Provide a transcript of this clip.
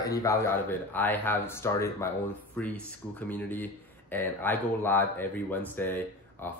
Any value out of it, I have started my own free Skool community, and I go live every Wednesday.